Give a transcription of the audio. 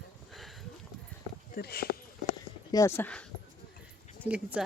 तर हे असा घ्यायचा.